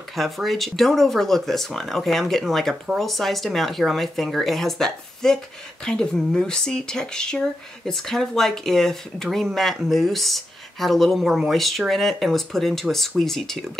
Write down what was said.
Coverage. Don't overlook this one. Okay, I'm getting like a pearl-sized amount here on my finger. It has that thick, kind of moussey texture. It's kind of like if Dream Matte Mousse had a little more moisture in it and was put into a squeezy tube.